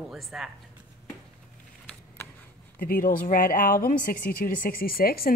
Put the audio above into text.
Cool is that? The Beatles' Red Album, 62 to 66, and